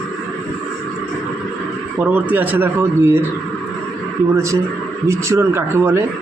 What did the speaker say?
পরবর্তী আছে দেখো দুইয়ের কি বলেছে, বিচ্ছুরণ কাকে বলে?